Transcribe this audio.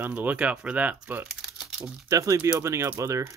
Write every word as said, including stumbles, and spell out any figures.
On the lookout for that, but we'll definitely be opening up other